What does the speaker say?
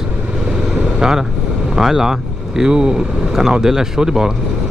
Cara, vai lá. E o canal dele é show de bola.